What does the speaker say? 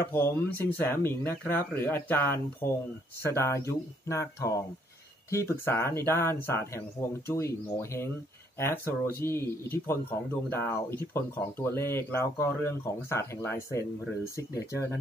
ผมซินแสหมิงนะครับ หรืออาจารย์พงษ์สดายุนาคทอง ที่ปรึกษาในด้านศาสตร์แห่งฮวงจุ้ยโงเห้ง Astrology อิทธิพลของดวงดาว อิทธิพลของตัวเลข แล้วก็เรื่องของศาสตร์แห่งลายเซ็นหรือ Signature นั่น